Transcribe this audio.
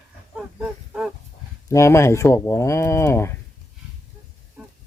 งามาให้โชคบ่เนาะ